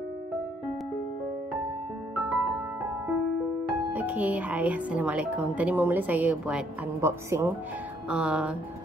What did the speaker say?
Okay, hai, Assalamualaikum. Tadi mula-mula saya buat unboxing.